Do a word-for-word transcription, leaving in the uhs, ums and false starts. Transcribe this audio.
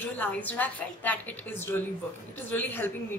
Realized and I felt that it is really working. It is really helping me.